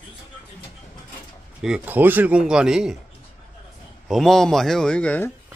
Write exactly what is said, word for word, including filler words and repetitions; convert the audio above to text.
이게 거실 공간이 어마어마해요, 이게.